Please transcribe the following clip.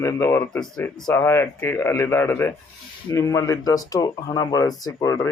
ವರ್ತಿಸ್ರಿ. ಸಹಾಯಕ್ಕೆ ಅಲೆದಾಡದೆ ನಿಮ್ಮಲ್ಲಿದ್ದಷ್ಟು ಹಣ ಬಳಸಿಕೊಳ್ರಿ.